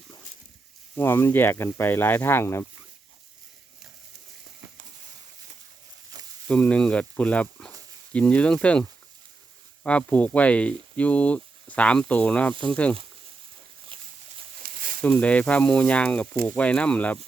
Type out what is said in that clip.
งัวมันแยกกันไปหลายทางนะครับ ซุ่มหนึ่งก็พุ่นละ กินอยู่เทิงๆ ว่าผูกไว้อยู่สามตัวนะครับ เทิงๆ ซุ่มใดพาหมู่ย่างก็ผูกไว้นำละ